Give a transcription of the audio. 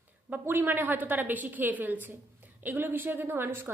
বা পরিমাণে হয়তো তারা বেশি খেয়ে ফেলছে, এগুলো বিষয়ে কিন্তু মানুষ।